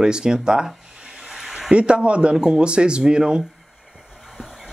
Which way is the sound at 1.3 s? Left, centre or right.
Centre.